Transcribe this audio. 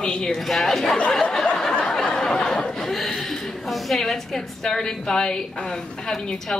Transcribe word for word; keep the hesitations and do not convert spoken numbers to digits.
Me here, Dad. Okay, let's get started by um, having you tell